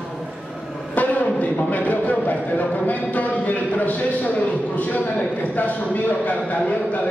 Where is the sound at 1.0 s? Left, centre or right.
Left.